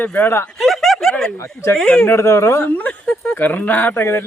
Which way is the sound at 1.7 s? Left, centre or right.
Centre.